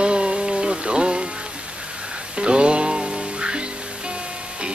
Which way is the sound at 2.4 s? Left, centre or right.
Right.